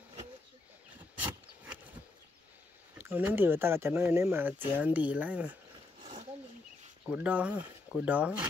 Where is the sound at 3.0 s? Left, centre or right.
Centre.